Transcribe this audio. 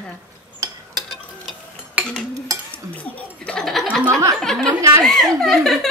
Mắm mắm á, mắm cay.